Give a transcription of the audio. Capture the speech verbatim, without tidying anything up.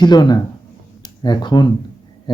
ছিল না। এখন।